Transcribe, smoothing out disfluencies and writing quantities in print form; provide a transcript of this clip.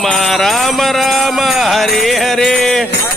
Rama Rama Hare Hare.